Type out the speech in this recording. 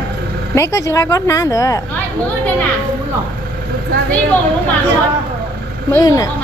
Mấy cái chúng ta có nán được. Mưa đây nè. Mưa nè.